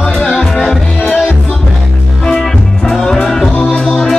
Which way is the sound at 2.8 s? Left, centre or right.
Centre.